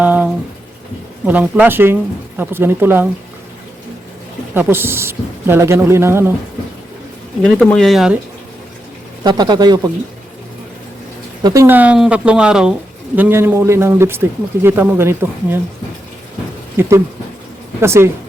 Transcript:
Walang flashing, tapos ganito lang. Tapos lalagyan uli ng ano. Ganito mangyayari. Tataka kayo pag dating ng 3 araw, ganyan mo uli ng dipstick, makikita mo ganito. Yan. Itim. Kasi